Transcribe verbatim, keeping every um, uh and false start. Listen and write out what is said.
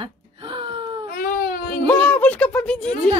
Ну, Бабушка победитель!